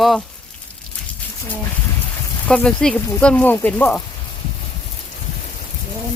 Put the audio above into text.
บ่ คนแบบซี่กับปลูกต้นม่วงเป็นบ่